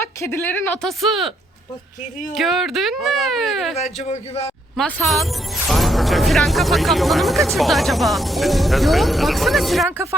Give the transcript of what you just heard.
Bak, kedilerin atası. Bak geliyor. Gördün mü? Vallahi buraya göre bence o güven. Masal. Siren kafa kaplanı mı kaçırdı acaba? Yok, baksana siren kafa.